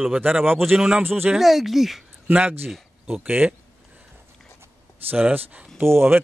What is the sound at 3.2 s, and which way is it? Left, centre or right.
Speech, right.